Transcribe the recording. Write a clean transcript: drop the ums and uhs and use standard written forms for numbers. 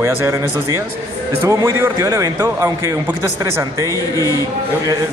Voy a hacer en estos días. Estuvo muy divertido el evento, aunque un poquito estresante y